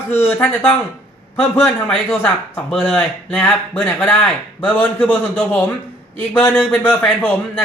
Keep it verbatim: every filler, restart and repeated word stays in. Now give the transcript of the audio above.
คือท่านจะต้องเพิ่มเพื่อนทางหมายเลขโทรศัพท์ สอง เบอร์เลยนะครับ เบอร์ไหนก็ได้ เบอร์บนคือเบอร์ส่วนตัวผม อีกเบอร์หนึ่งเป็นเบอร์แฟนผมนะ